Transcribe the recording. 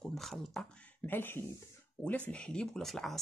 تكون مخلطه مع الحليب ولا في الحليب ولا في العصير.